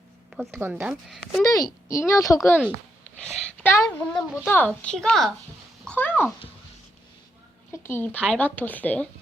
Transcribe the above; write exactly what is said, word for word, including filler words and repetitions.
퍼스트 건담. 근데 이 녀석은 다른 건담보다 키가 커요. 특히 이 발바토스.